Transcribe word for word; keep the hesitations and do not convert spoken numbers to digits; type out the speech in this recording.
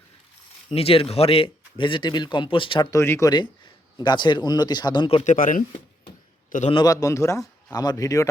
নিজের ঘরে vegetable compost সার তৈরি করে গাছের উন্নতি সাধন করতে পারেন। তো ধন্যবাদ বন্ধুরা, আমার ভিডিওটা।